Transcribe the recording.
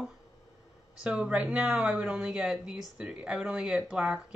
So right now I would only get these three. I would only get black,